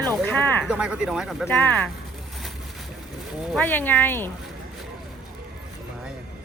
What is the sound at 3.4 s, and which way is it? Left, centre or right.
Speech, centre.